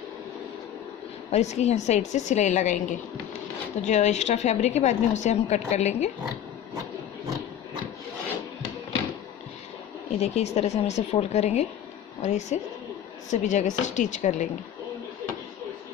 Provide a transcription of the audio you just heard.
और इसकी यहाँ साइड से सिलाई लगाएंगे। तो जो एक्स्ट्रा फैब्रिक है बाद में उसे हम कट कर लेंगे। ये देखिए इस तरह से हम इसे फोल्ड करेंगे और इसे सभी जगह से स्टिच कर लेंगे।